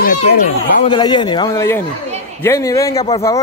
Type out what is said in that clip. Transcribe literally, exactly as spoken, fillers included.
Esperen, vamos de la Jenny, vamos de la Jenny. Jenny, venga, por favor.